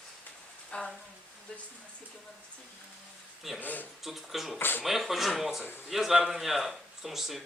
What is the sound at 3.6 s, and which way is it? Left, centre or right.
Speech, left.